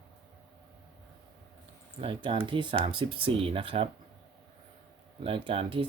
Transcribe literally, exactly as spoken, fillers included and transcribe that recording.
รายการที่ สามสิบสี่ นะครับ รายการที่